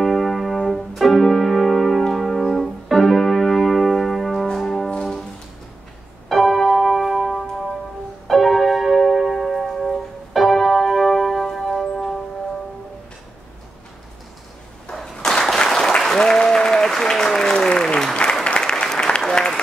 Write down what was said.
Yeah, okay.